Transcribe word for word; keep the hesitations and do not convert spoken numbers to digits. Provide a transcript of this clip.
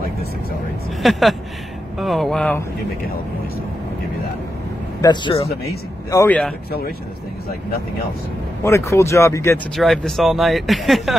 Like this accelerates. Oh, wow. You make a hell of a noise, though. I'll give you that. This That's true. is amazing. This Oh, yeah. The acceleration of this thing is like nothing else. What a cool job you get to drive this all night. Yeah, this